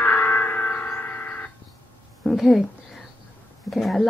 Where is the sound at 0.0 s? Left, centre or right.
Left.